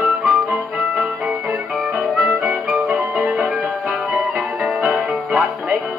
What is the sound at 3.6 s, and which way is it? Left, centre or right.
Music, centre.